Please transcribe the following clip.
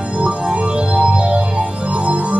(no speech)